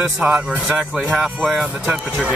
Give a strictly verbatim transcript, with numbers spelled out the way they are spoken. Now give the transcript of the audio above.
This hot, we're exactly halfway on the temperature gauge.